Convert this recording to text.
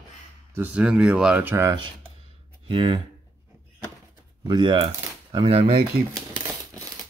There's gonna be a lot of trash here. But yeah, I mean, I may keep.